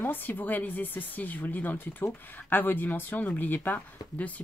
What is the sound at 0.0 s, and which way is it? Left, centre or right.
Speech, left.